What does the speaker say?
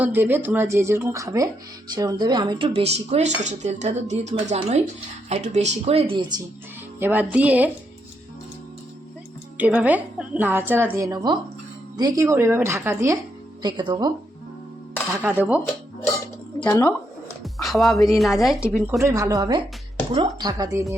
দেবে, তোমরা যে যেরকম খাবে সেরকম দেবে। আমি একটু বেশি করে সর্ষের তেলটা তো দিয়ে, তোমরা জানোই, আর একটু বেশি করে দিয়েছি। এবার দিয়ে এভাবে নাড়াচাড়া দিয়ে নেবো। দিয়ে কী করবো, এভাবে ঢাকা দিয়ে রেখে দেবো। ঢাকা দেবো যেন হাওয়া বেরিয়ে না যায়, টিফিন কোটোই ভালো হবে। পুরো ঢাকা দিয়ে নিয়ে।